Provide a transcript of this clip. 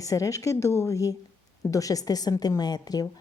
Сережки довгі, до 6 см.